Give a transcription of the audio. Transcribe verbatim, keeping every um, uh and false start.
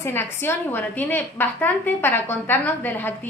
En acción y bueno, tiene bastante para contarnos de las actividades.